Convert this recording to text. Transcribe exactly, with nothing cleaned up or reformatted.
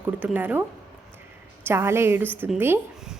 కుడుతున్నారు. చాలా ఏడుస్తుంది.